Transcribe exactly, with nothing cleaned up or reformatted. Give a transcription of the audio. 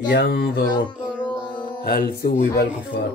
ينظرون هل ثوب الكفار.